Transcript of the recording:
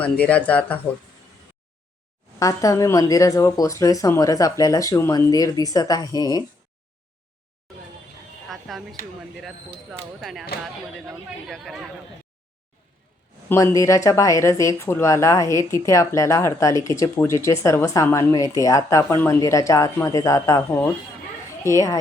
मंदिरात जात आहोत. आता आम्ही मंदिराजवळ पोचलोय. समोरच आपल्याला शिवमंदिर दिसत आहे. आता आम्ही शिवमंदिरात पोहोचलो आहोत आणि आता आतमध्ये जाऊन पूजा करणार आहोत. मंदिराच्या बाहेरच एक फुलवाला आहे, तिथे आपल्याला हरतालिकेचे पूजेचे सर्व सामान मिळते. आता आपण मंदिराच्या आतमध्ये जात आहोत. हे आहे.